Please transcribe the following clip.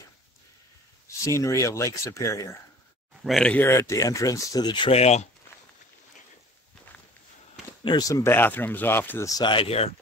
Scenery of Lake Superior. Right here at the entrance to the trail. There's some bathrooms off to the side here.